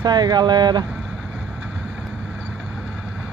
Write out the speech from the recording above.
Isso aí, galera.